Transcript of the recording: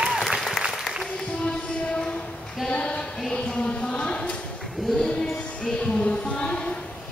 6.0, Gallop 8.5, Willingness 8.5.